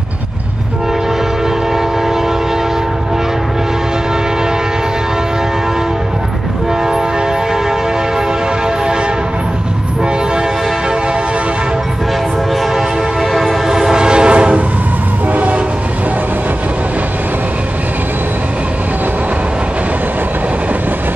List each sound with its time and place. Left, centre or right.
12.7 s train: centre
13.7 s train: centre
15.3 s train: right